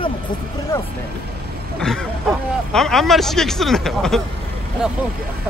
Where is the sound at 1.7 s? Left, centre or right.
Centre.